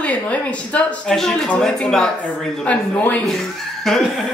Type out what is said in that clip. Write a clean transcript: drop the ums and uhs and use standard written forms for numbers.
Really annoy me. She does. And she comments about every little annoying. Thing.